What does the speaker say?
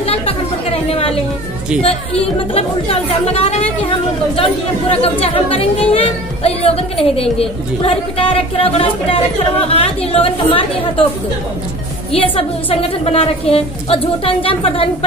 लाल पखनपुर के रहने वाले हैं। तो ये मतलब उल्टा इल्जाम लगा रहे हैं कि हम जौन की पूरा कब्जा हम करेंगे हैं और ये लोगन के नहीं देंगे। कुल्हाड़ी पिटा रखे रहो, गड़ास पिटा रखे रहो, आज इन लोगन के मार दिया तोप दो। ये सब संगठन बना रखे हैं और झूठा अंजाम प्रधान।